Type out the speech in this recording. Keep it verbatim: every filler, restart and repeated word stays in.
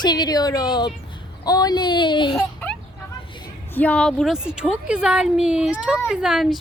Çeviriyorum. Oley. Ya burası çok güzelmiş. Çok güzelmiş.